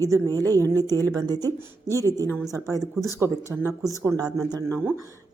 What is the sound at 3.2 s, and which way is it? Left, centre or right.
Speech, centre.